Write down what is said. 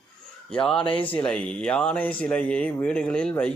யானை சிலை. யானை சிலையை வீடுகளில்.